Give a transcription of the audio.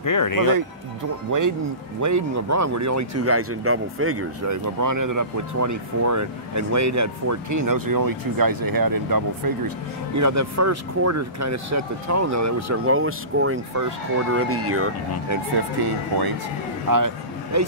Disappeared. Well, Wade and LeBron were the only two guys in double figures. LeBron ended up with 24, and Wade had 14. Those are the only two guys they had in double figures. You know, the first quarter kind of set the tone, though. It was their lowest scoring first quarter of the year at 15 points. They